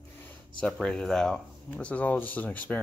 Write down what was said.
Separated it out. This is all just an experiment.